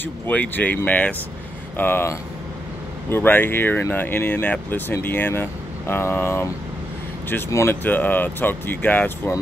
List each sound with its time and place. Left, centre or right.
0.0 s speech: centre
7.8 s speech: left